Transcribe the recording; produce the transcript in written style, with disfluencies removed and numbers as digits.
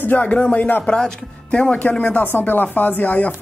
Esse diagrama aí na prática, temos aqui a alimentação pela fase A e a